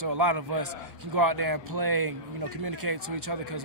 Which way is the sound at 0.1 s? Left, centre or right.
Right.